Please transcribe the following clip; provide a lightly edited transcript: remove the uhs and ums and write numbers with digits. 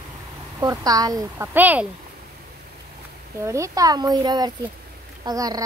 Cortar el papel. Y ahorita vamos a ir a ver si agarrar.